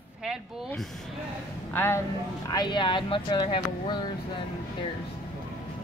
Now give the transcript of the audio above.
Had bulls, and I'd much rather have a Werther's than theirs.